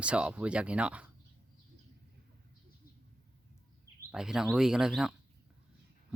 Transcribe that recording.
สอบผู้จักนี่เนาะ ไปพี่น้องลุยกันเลยพี่น้อง